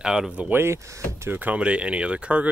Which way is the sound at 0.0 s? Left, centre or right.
Centre.